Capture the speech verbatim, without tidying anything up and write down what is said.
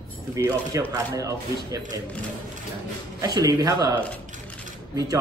To be official partner of Wish F M. Actually, we have a we join.